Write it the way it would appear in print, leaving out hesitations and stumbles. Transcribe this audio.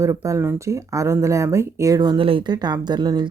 రూపాయల నుంచి 650, 700 అయితే టాప్ ధరలో నిలిచి.